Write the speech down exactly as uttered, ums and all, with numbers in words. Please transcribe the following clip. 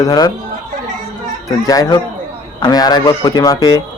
ধরার। তো যাই হোক, আমি আর একবার প্রতিমাকে।